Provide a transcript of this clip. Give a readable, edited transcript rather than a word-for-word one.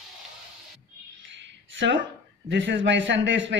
So this is my Sunday special.